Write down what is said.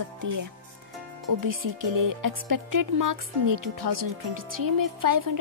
सकती है। OBC के लिए expected marks NEET 2023 में 500।